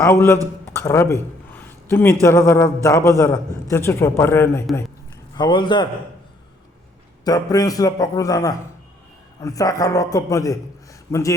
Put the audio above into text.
अवलाद खराब आहे. तुम्ही त्याला जरा दाबा जरा, त्याच्याशिवाय पर्याय नाही. नाही हवालदार, त्या प्रिन्सला पकडून आणा आणि टाका लॉकअपमध्ये. म्हणजे.